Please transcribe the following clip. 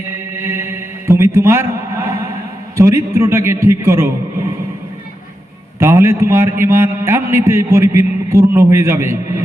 তুমি তোমার চরিত্রটাকে ঠিক করো, তাহলে তোমার ঈমান এমনিতেই পরিপূর্ণ হয়ে যাবে।